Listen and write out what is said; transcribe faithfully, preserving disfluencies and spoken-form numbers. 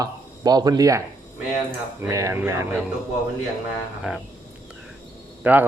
บ่อเพิ่นเลี้ยง แม่นครับ แม่นแม่น ไปตกบ่อเพิ่นเลี้ยงมาครับ ครับ แต่ว่า